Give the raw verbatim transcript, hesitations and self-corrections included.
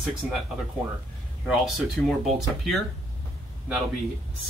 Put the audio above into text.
Six in that other corner. There are also two more bolts up here. And that'll be